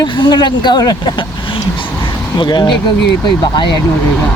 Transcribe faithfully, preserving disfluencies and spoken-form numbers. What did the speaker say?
Mga langkaw na. Maga, Hindi ko gipay baka yan rin.